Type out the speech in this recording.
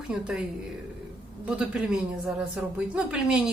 Та й буду пельмені зараз робити. Ну, пельмені.